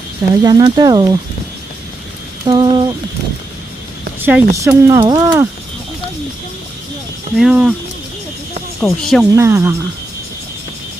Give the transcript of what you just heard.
Trời ra nó tới下一胸了，没有，够凶啦。